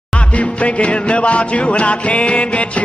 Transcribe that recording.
I keep thinking about you and I can't get you.